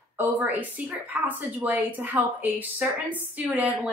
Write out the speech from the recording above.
over a secret passageway to help a certain student.